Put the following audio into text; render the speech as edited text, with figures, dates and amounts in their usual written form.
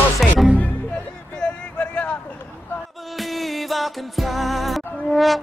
12. Believe I can fly.